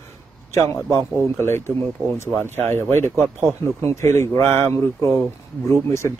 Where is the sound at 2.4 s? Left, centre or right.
Left.